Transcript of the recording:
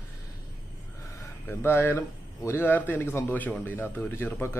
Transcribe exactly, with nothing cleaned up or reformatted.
എന്തായാലും ഒരു കാര്യത്തിൽ എനിക്ക് സന്തോഷമുണ്ട്. ഇതിനകത്ത് ഒരു ചെറുപ്പക്കാരൻ.